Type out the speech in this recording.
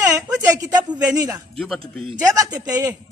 Où tu es quitté pour venir là? Dieu va te payer. Dieu va te payer.